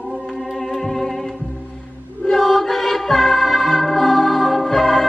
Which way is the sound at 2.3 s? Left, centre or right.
Centre.